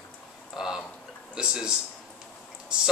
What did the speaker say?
This is